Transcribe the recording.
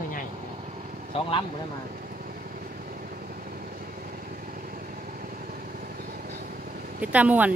ใหญ่ สองลำบ่ได้มา เป็นตาม่วน